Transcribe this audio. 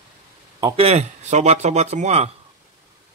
Oke, sobat-sobat semua.